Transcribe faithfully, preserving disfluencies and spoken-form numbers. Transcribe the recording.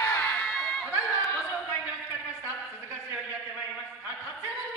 ただいまご紹介に預かりました鈴鹿市よりやってまいりました勝山。